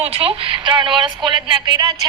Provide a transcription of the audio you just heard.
છું. 3 વર્ષ કોલેજના કર્યા છે.